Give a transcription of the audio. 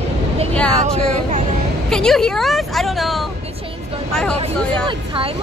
Maybe Yeah, true. Can you hear us? I don't know. The train's going. I hope so, yeah. Like time.